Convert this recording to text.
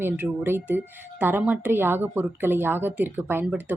என்று உரைத்து தரமற்ற யாகப் பொருட்களை யாகத்திற்கு பயன்படுத்தக்.